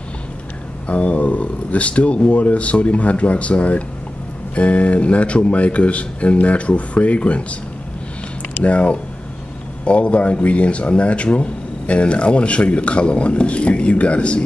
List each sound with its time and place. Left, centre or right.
0.8 s speech: left
8.6 s speech: left